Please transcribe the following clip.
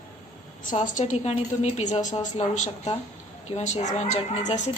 सॉसच्या ठिकाणी तुम्ही pizza sauce लावू शकता किंवा शेजवान चटणी, जसे.